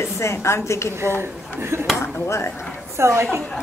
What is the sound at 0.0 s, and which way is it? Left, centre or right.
Speech, left.